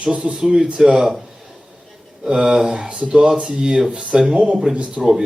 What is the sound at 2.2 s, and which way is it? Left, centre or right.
Speech, centre.